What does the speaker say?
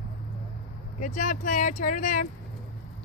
Good job, Claire. Turn her there.